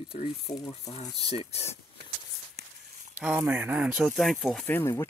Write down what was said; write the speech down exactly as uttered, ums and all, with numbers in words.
Three, four, five, six. Oh man, I am so thankful. Finley, what